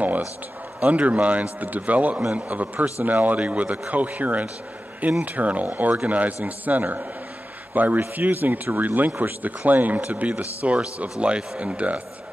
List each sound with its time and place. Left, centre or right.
0.7 s speech: right